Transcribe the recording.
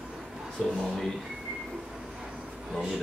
So normally.